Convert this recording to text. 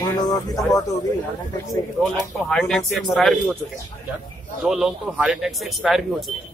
दो लोगों की तो मौत हो गई हार्ट अटैक से। दो लोग तो हार्ट अटैक से एक्सपायर भी हो चुके हैं। दो लोग तो हार्ट अटैक से एक्सपायर भी हो चुके हैं।